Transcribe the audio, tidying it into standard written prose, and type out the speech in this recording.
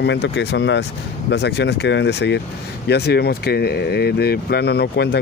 Momento que son las acciones que deben de seguir. Ya si vemos que de plano no cuentan.